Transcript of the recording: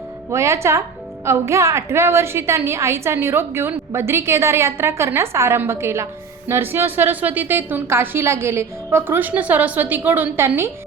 वयाच्या अवघ्या 8व्या वर्षी त्यांनी आईचा निरोप घेऊन बद्री केदार यात्रा करण्यास आरंभ केला. नरसिंह सरस्वती तेथून काशीला गेले व कृष्ण सरस्वतीकडून त्यांनी.